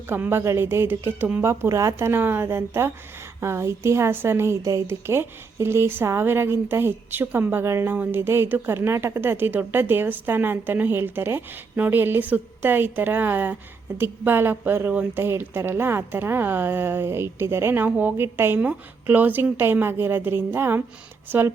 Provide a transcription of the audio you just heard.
ಕಂಬಗಳಿದೆ. ಇದಕ್ಕೆ ತುಂಬ ಪುರಾತನವಾದಂಥ ಇತಿಹಾಸನೇ ಇದೆ ಇದಕ್ಕೆ. ಇಲ್ಲಿ 1000ಕ್ಕಿಂತ ಹೆಚ್ಚು ಕಂಬಗಳನ್ನ ಹೊಂದಿದೆ. ಇದು ಕರ್ನಾಟಕದ ಅತಿ ದೊಡ್ಡ ದೇವಸ್ಥಾನ ಅಂತಲೂ ಹೇಳ್ತಾರೆ. ನೋಡಿ, ಅಲ್ಲಿ ಸುತ್ತ ಈ ಥರ ದಿಗ್ಬಾಲಕರು ಅಂತ ಹೇಳ್ತಾರಲ್ಲ, ಆ ಥರ ಇಟ್ಟಿದ್ದಾರೆ. ನಾವು ಹೋಗಿದ್ದ time closing time ಆಗಿರೋದ್ರಿಂದ ಸ್ವಲ್ಪ.